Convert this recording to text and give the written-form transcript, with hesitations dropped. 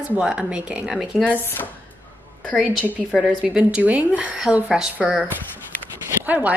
What I'm making. I'm making us curried chickpea fritters. We've been doing HelloFresh for quite a while.